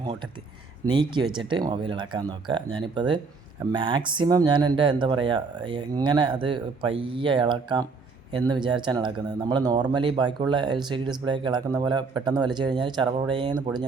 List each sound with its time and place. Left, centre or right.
0.0 s speech: centre